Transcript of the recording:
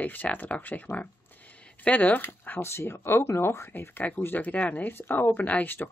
Zaterdag, zeg maar. Verder had ze hier ook nog, even kijken hoe ze dat gedaan heeft. Oh, op een eigen stok.